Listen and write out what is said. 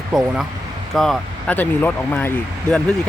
Pro เนาะก็น่าจะมีรถออกมาอีกเดือนพฤศจิก